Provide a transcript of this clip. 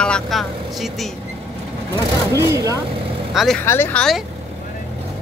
Malaka City. Malaka ahli lah. Ali ali ali.